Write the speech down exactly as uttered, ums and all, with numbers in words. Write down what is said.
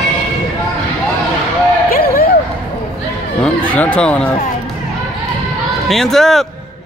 Get it, Lou! Oh, she's not tall enough. Hands up!